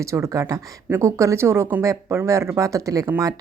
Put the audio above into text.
കൊടുക്കുക കേട്ടോ. പിന്നെ കുക്കറിൽ ചോറ് വെക്കുമ്പോൾ എപ്പോഴും വേറൊരു പാത്രത്തിലേക്ക് മാറ്റി.